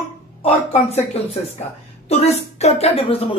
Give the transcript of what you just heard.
और कॉन्सिक्वेंसेस का। तो रिस्क का क्या डेफिनेशन?